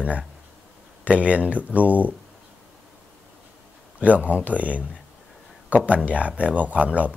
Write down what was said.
นะ แต่เรียนรู้ เรื่องของตัวเอง ก็ปัญญาแปลว่าความรอบ